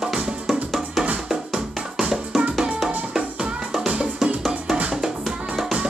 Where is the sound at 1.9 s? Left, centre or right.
Centre.